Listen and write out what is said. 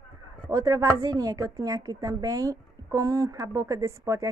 Outra vasilhinha que eu tinha aqui também, como a boca desse pote